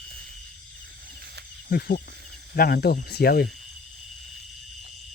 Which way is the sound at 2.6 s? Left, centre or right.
Left.